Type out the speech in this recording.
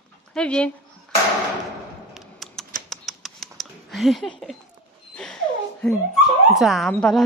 E vieni. Zampala.